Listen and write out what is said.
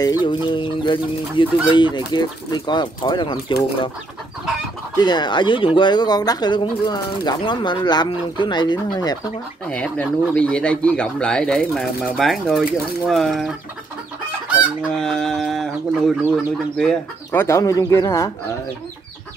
Ví dụ như lên YouTube này kia đi coi học hỏi đang làm chuồng rồi. Chứ nhà, ở dưới vùng quê có con đất thì nó cũng rộng lắm mà làm kiểu này thì nó hơi hẹp quá. Nó hẹp là nuôi bây giờ đây chỉ rộng lại để mà bán thôi chứ không có nuôi trong kia. Có chỗ nuôi trong kia nữa hả? Ờ.